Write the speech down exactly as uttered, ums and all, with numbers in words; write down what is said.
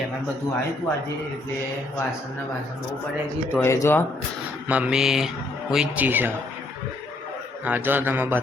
એમાં બધું આવ્યું હતું આજે, એટલે વાસણના વાસણ બહુ પડ્યા છે. તો એ જો મમ્મી હુઈ જ છે. હા, જો તમે.